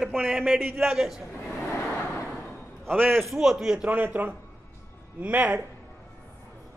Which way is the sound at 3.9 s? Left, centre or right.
Right.